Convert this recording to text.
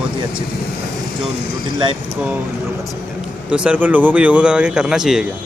बहुत ही अच्छी थी, जो रूटीन लाइफ को इम्प्रूव कर सकते हैं। तो सर को लोगों को योगा करवा के करना चाहिए क्या?